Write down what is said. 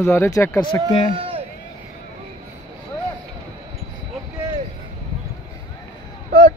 नज़ारे चेक कर सकते हैं।